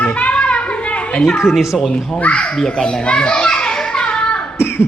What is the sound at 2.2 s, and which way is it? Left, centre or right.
Speech, left.